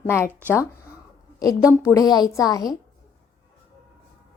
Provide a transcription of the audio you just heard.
मॅटच्या एकदम पुढे यायचं आहे.